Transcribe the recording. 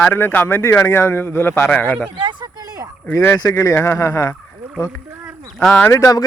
ആരെങ്കിലും കമന്റ് ചെയ്യുവാണെങ്കിൽ ഞാൻ ഇതുപോലെ പറയാം കേട്ടോ. വിദേശ കിളി. ആ ഹാ ഹാ. ഓക്കെ. ആ, എന്നിട്ട് നമുക്ക്.